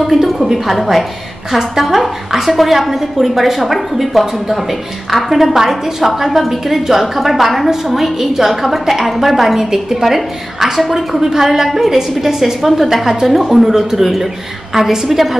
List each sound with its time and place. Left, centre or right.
0.0 s a woman's voice: centre